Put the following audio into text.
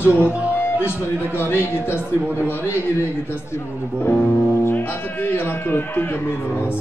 Zsolt, ismeritek a régi Testimonyból, a régi-régi Testimonyból. Hát aki igen, akkor tudja, miről van.